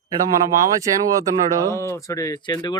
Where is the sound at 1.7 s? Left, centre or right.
Centre.